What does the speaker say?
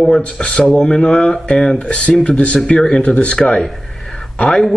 Towards Solomianoye and seemed to disappear into the sky. I